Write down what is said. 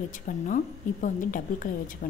வச்சு பண்ணோம். இப்போ வந்து டபுள் கலர் வச்சு பண்ணோம்.